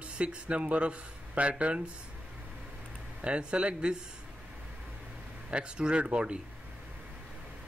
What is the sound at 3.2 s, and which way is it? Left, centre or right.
Speech, right.